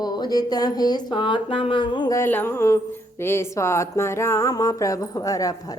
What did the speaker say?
పూజిత హి స్వాత్మమంగళం Shri స్వాత్మ Rama ప్రభువర.